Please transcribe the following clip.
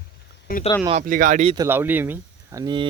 मित्रांनो, आपली गाडी इथं लावली आहे मी आणि.